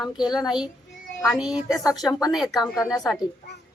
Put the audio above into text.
काम केलं नाही आणि ते सक्षम पण नाही आहेत काम करण्यासाठी.